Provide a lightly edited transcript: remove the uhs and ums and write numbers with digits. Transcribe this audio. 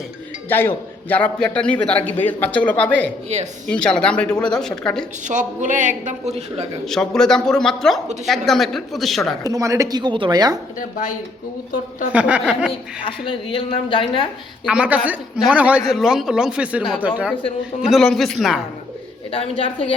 যাই হোক, যারা পেয়ারটা নিবে তারা কি বাচ্চাগুলো পাবে? ইয়েস। ইনশাআল্লাহ। দামটা একটু বলে দাও শর্টকাটে। সবগুলো একদম 2500 টাকা। সবগুলো দাম পড়বে মাত্র 2500। একদম একটা 2500 টাকা। মানে এটা কি কবুতর ভাইয়া? এটা ভাই কবুতরটা তো ভাই আমি আসলে রিয়েল নাম জানি না, কিন্তু আমার কাছে মনে হয় যে লং লং ফেসের মতো এটা, ফেসের মতো না। কিন্তু লং ফেস না। এটা আমি যার থেকে।